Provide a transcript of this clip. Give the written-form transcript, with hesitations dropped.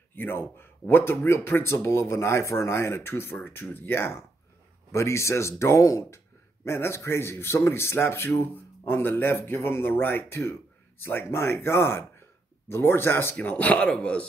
You know, what the real principle of an eye for an eye and a tooth for a tooth. Yeah. But he says, don't. Man, that's crazy. If somebody slaps you on the left, give them the right too. It's like, my God, the Lord's asking a lot of us.